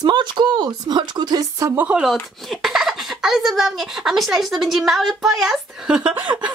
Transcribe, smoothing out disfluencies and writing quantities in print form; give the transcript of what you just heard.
Smoczku! Smoczku, to jest samolot. Ale zabawnie, a myślałeś, że to będzie mały pojazd?